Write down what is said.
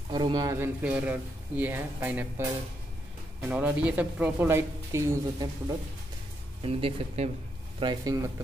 Aromas and flavour और ये है pineapple and all, और ये सब ट्रोपोलाइट के यूज़ होते हैं प्रोडक्ट। एंड देख सकते हैं प्राइसिंग मतलब।